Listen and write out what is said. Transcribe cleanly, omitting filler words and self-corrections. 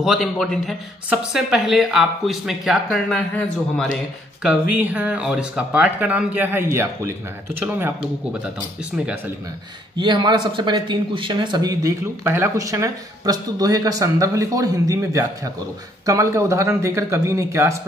बहुत इंपॉर्टेंट है। सबसे पहले आपको इसमें क्या करना है, जो हमारे कवि हैं और इसका पाठ का नाम क्या है ये आपको लिखना है। तो चलो मैं आप लोगों को बताता हूं इसमें कैसा लिखना है। ये हमारा सबसे पहले तीन क्वेश्चन है, सभी देख लो। पहला क्वेश्चन है, प्रस्तुत दोहे का संदर्भ लिखो और हिंदी में व्याख्या करो। कमल का उदाहरण देकर कवि ने क्या